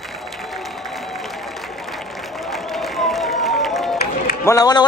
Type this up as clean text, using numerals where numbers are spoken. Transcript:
Bueno.